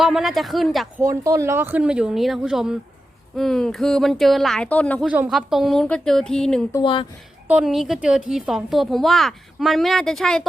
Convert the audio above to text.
ก็มันน่าจะขึ้นจากโคนต้นแล้วก็ขึ้นมาอยู่ตรงนี้นะคุณผู้ชม คือมันเจอหลายต้นนะคุณผู้ชมครับ ตรงนู้นก็เจอทีหนึ่งตัว ต้นนี้ก็เจอทีสองตัว ผมว่ามันไม่น่าจะใช่